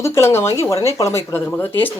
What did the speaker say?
புதுக்கிழங்கை வாங்கி உடனே குழம்பு வைக்கக்கூடாது, நமக்கு டேஸ்ட்.